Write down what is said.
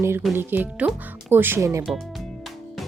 পনিরগুলিকে একটু কষিয়ে নেব।